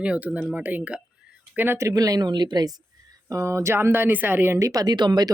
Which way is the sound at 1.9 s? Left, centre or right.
Right.